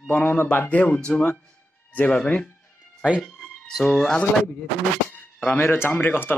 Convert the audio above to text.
बनाउन बाध्य हुन्छु म जे भए पनि है। सो आजको लागि भिडियो यति नै। र मेरो चाम्रे कस्तो।